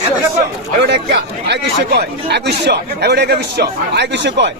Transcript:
2100, এগারো টাকা, 2100 কয়, 2100, 11 টাকা, 2100, 2100 কয়।